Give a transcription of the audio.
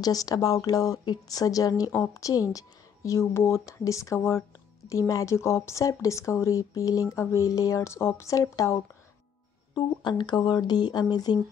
Just about love, it's a journey of change. You both discovered the magic of self-discovery, peeling away layers of self-doubt to uncover the amazing.